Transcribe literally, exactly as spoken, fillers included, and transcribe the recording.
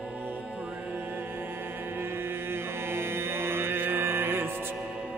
Priest.